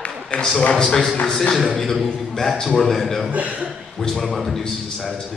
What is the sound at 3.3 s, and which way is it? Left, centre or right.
Speech, right.